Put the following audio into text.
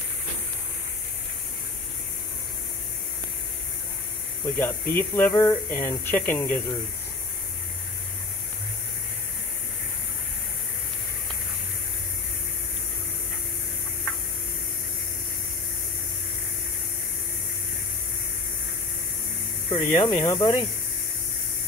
We got beef liver and chicken gizzards. Pretty yummy, huh, buddy?